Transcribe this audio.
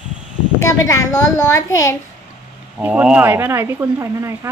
กลายเป็นด่านร้อนๆแทน พี่คุณถอยมาหน่อยพี่คุณถอยมาหน่อยครับ